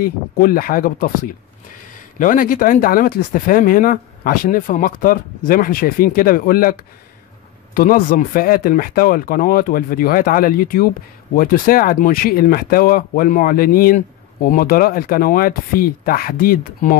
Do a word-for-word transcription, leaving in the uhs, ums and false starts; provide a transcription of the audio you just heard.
كل حاجة بالتفصيل. لو أنا جيت عند علامة الاستفهام هنا عشان نفهم أكتر، زي ما إحنا شايفين كده بيقول لك تنظم فئات المحتوى القنوات والفيديوهات على اليوتيوب، وتساعد منشئ المحتوى والمعلنين ومدراء القنوات في تحديد.